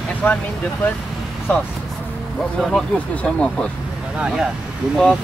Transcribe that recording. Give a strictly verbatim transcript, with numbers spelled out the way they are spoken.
S one means the first source. But we will not use this hammer first. Ah, yeah. For